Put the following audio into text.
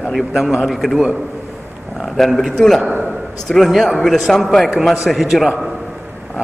Hari pertama, hari kedua. Dan begitulah seterusnya apabila sampai ke masa hijrah.